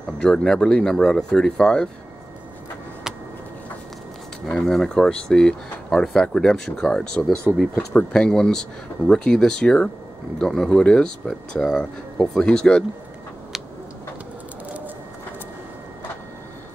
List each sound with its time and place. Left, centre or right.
0.2 s speech: centre
4.5 s speech: centre